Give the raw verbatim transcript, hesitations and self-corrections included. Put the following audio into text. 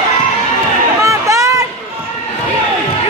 Come on, bud!